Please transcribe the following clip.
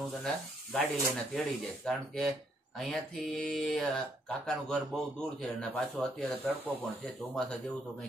હું તને ગાડી લઈને તેડી જઈશ, કારણ કે અહીંયાથી કાકાનું ઘર બહુ દૂર છે અને પાછો અત્યારે તડકો પણ છે, ચોમાસા જેવું તો કંઈ.